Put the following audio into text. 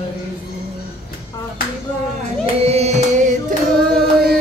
Happy birthday to.